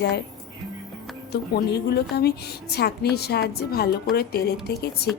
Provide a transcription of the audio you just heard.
যায়। তো পনিরগুলোকে আমি ছাঁকনির সাহায্যে ভালো করে তেলের থেকে ছেঁকে।